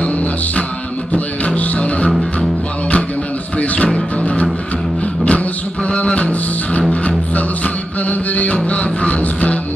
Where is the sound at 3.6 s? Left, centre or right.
Left.